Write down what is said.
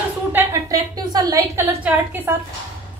Suit है, attractive सा light colour chart के साथ।